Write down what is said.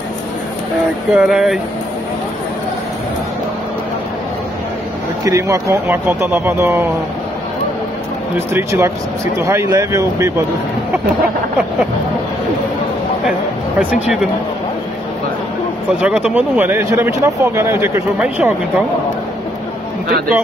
Ai, carai. Eu criei uma conta nova no Street lá, escrito High Level Bêbado. É, faz sentido, né? Só joga tomando uma, né? Geralmente na folga, né? O dia que eu mais jogo, então. Não tem como.